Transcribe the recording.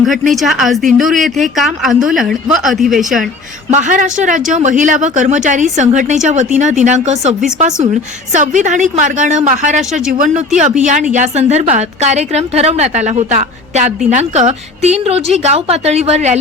संघटनेच्या आज दिंडोरी येथे काम आंदोलन व अधिवेशन. महाराष्ट्र राज्य महिला व कर्मचारी संघटनेच्या वतीनं दिनांक 26 पासून संविधानिक मार्गाने महाराष्ट्र जीवनोन्नती अभियान या संदर्भात कार्यक्रम ठरवण्यात आला होता. त्यात दिनांक 3 रोजी गाव पातळीवर रॅली.